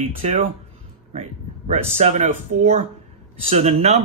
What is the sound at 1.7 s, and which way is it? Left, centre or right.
Speech, right.